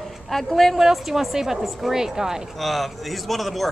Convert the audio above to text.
Glenn, what else do you want to say about this great guy? He's one of the more